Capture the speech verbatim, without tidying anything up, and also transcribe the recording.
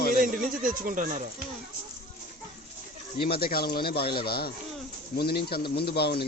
మీరే ఇంటి నుంచి తెచ్చుకుంటున్నారు. ఈ మధ్య కాలంలోనే బాగలేదా? ముందు నుంచి అంత ముందు బాగుండింది.